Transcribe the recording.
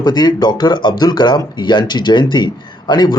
Doctor Abdul Kalam यांची जयंती आणि.